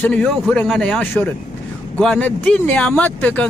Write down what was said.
نہ یو کھورے ن٘ا نہ یانگ شورید۔ گوانہ دی نعمت پیکھہ۔